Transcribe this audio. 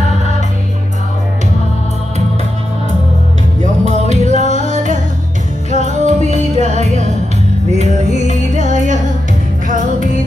Yauma wilada kal bidayah lil hidayah.